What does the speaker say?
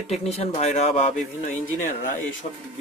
Technician ভাইরা বা বিভিন্ন ইঞ্জিনিয়াররা এইসব।